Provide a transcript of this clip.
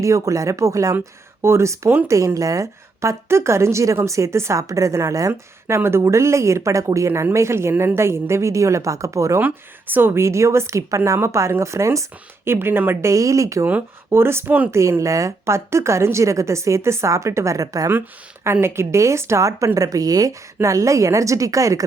வீடியோக்குள்ளார போகலாம். ஒரு ஸ்பூன் தேனில் 10 கருஞ்சீரகம் சேர்த்து சாப்பிட்றதுனால நமது உடலில் ஏற்படக்கூடிய நன்மைகள் என்னன்னு தான் இந்த வீடியோவில் பார்க்க போகிறோம். ஸோ வீடியோவை ஸ்கிப் பண்ணாமல் பாருங்கள் ஃப்ரெண்ட்ஸ். இப்படி நம்ம டெய்லிக்கும் ஒரு ஸ்பூன் தேனில் 10 கருஞ்சீரகத்தை சேர்த்து சாப்பிட்டுட்டு வர்றப்ப அன்னைக்கு டே ஸ்டார்ட் பண்ணுறப்பயே நல்ல எனர்ஜெட்டிக்காக இருக்கிற.